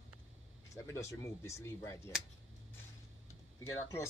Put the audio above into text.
Let me just remove this leaf right here. To get a close.